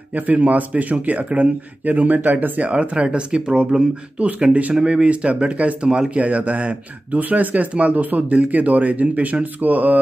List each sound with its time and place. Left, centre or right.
0.1 s speech: right
2.7 s speech: right
6.1 s speech: right